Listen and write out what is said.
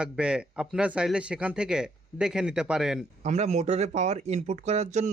থাকবে, আপনারা চাইলে সেখান থেকে দেখে নিতে পারেন। আমরা মোটরে পাওয়ার ইনপুট করার জন্য।